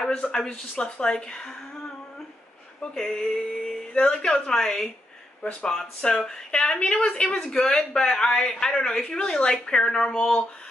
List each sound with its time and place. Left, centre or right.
0.5 s speech: centre
2.8 s speech: centre